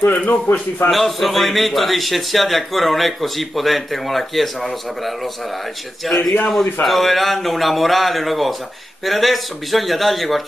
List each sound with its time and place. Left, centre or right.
0.1 s speech: left
0.8 s a man's voice: centre